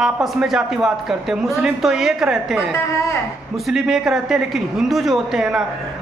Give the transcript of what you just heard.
आपस में जातिवाद करते हैं। मुस्लिम तो एक रहते हैं, मुस्लिम एक रहते हैं, लेकिन हिंदू जो होते हैं ना,